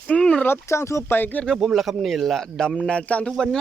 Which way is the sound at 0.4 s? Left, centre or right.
Left.